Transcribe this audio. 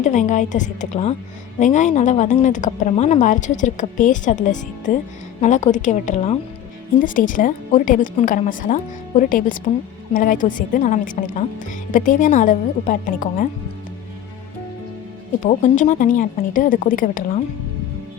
வெங்காயத்தை சேர்த்துக்கலாம். வெங்காயம் நல்லா வதங்கினதுக்கப்புறமா நம்ம அரைச்சி வச்சுருக்க பேஸ்ட் அதில் சேர்த்து நல்லா கொதிக்க விட்டுறலாம். இந்த ஸ்டேஜில் 1 table spoon garam masala, 1 table spoon மிளகாய் தூள் சேர்த்து நல்லா மிக்ஸ் பண்ணிக்கலாம். இப்போ தேவையான அளவு உப்பு ஆட் பண்ணிக்கோங்க. இப்போது கொஞ்சமாக தண்ணி ஆட் பண்ணிவிட்டு அதை கொதிக்க விட்டுறலாம்.